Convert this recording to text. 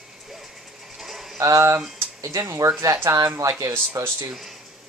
It didn't work that time like it was supposed to.